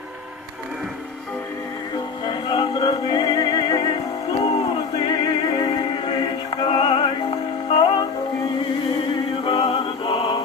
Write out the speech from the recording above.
Es ist kein anderer Weg zur Seligkeit als über.